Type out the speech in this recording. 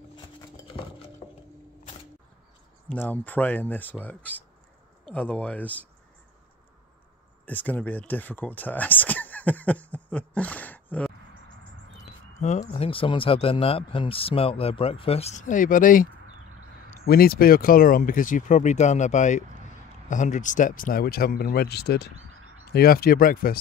Now I'm praying this works. Otherwise, it's going to be a difficult task. Oh, I think someone's had their nap and smelt their breakfast. Hey, buddy. We need to put your collar on because you've probably done about 100 steps now which haven't been registered. Are you after your breakfast?